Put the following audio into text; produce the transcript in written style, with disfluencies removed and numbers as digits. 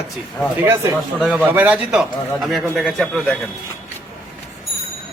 ঠিক আছে, সবাই রাজি তো? আমি এখন দেখাচ্ছি, আপনারা দেখেন।